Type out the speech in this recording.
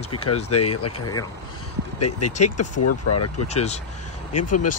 Because they, like, you know, they take the Ford product, which is infamous.